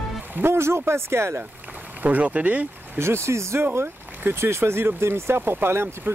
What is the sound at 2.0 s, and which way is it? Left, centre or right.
Speech, right.